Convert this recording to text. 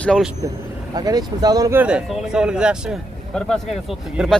Olishibdi. Aka, nechi pul savdoni ko'rdi? Sog'ligingiz yaxshimi? Bir pachkaga sotdik. Bir.